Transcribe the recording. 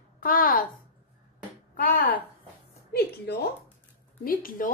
قاف قاف. مثل.